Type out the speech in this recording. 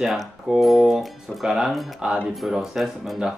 Ya, aku sekarang di proses.